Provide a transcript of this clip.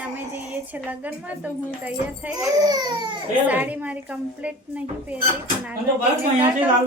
અમે જઈએ છીએ લગ્નમાં, તો હું તૈયાર થઈ ગઈ. સાડી મારી કમ્પ્લીટ નહીં પહેરાઈ, પણ આગળ જઈને.